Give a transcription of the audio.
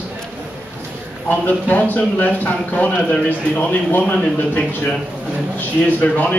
On the bottom left-hand corner, there is the only woman in the picture, and she is Veronica.